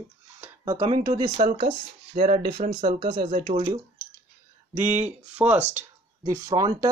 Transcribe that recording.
Now coming to the sulcus, there are different sulcus as I told you. The first, the frontal.